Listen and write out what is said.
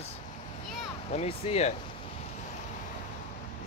Yeah. Let me see it.